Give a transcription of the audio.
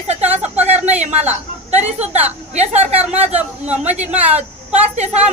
तर असा पगार नाही मला, तरी सुद्धा हे सरकार माझं म्हणजे 5 ते 6.